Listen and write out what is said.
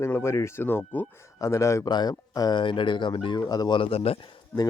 നിങ്ങൾ പരീക്ഷിച്ച് നോക്കൂ. അതിന്റെ അഭിപ്രായം അതിന്റെ ഇടയിൽ കമൻറ്റ് ചെയ്യൂ. അതുപോലെ തന്നെ നിങ്ങൾ.